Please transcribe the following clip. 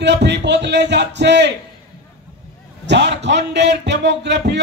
বদলে যাচ্ছে, ঝাড়খণ্ডের ডেমোগ্রাফি।